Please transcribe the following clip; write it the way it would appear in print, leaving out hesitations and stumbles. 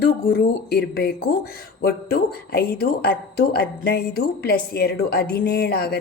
ಗುರು ಇರಬೇಕು. ಒಟ್ಟು 5, 10, 15 ಪ್ಲಸ್ 2 17 ಆಗುತ್ತೆ.